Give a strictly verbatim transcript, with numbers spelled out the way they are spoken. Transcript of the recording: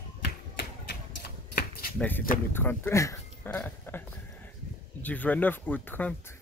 Mais c'était le trente. Du vingt-neuf au trente.